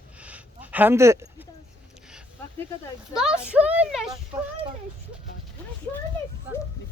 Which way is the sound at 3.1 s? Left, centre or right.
Centre.